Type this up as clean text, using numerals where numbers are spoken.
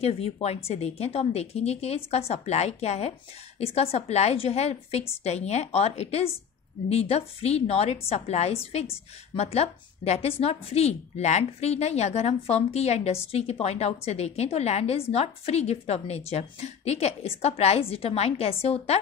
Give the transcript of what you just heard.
के view point से देखें तो हम देखेंगे कि इसका सप्लाई क्या है। इसका सप्लाई जो है फिक्स्ड नहीं है और it is neither free nor its supply is fixed, मतलब that is not free, land free नहीं है। अगर हम फर्म की या इंडस्ट्री के पॉइंट आउट से देखें तो land is not free gift of nature, ठीक है। इसका प्राइस डिटरमाइन कैसे होता है?